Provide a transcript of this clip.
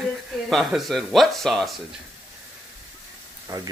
Mama said, what sausage? I'll